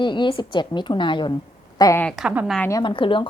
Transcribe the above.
27 มิถุนายน แต่คำทำนายเนี้ยมันคือเรื่อง